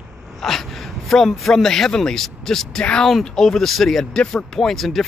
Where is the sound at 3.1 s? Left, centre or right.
Centre.